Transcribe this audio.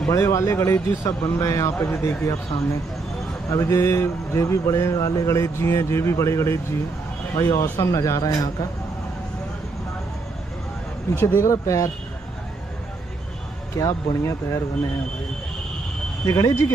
बड़े वाले गणेश जी सब बन रहे हैं यहाँ पे जी, देखिए आप सामने। अभी जे भी बड़े वाले गणेश जी हैं, जे भी बड़े गणेश जी हैं। भाई औसम नज़ारा है यहाँ का। पीछे देख रहे हो पैर, क्या बढ़िया पैर बने हैं भाई। ये गणेश जी के।